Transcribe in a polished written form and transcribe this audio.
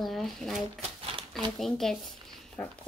Like, I think it's purple.